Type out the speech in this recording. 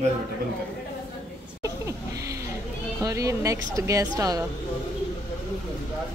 और ये next guest आ गया।